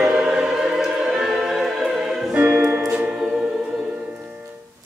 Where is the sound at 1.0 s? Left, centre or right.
Centre.